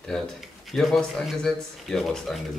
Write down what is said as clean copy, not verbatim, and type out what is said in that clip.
Der hat hier Rost angesetzt, hier Rost angesetzt.